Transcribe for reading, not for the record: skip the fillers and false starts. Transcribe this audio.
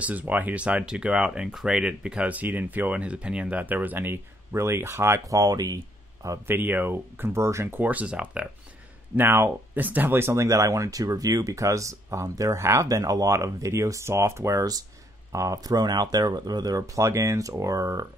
This is why he decided to go out and create it, because he didn't feel, in his opinion, that there was any really high quality video conversion courses out there. Now, it's definitely something that I wanted to review because there have been a lot of video softwares thrown out there, whether they're plugins or